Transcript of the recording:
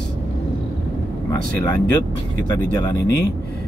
Masih lanjut kita di jalan ini.